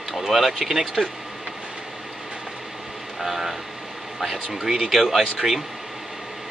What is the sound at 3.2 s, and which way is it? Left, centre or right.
Speech, centre.